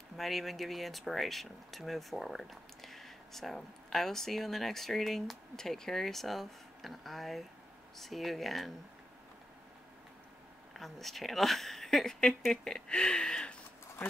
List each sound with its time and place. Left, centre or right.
0.2 s speech: centre
10.7 s speech: centre